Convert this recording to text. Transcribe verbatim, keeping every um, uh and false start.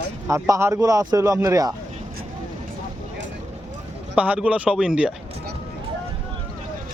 আর পাহাড়গুলো আছে হলো আপনার ইয়া, পাহাড়গুলো সব ইন্ডিয়া।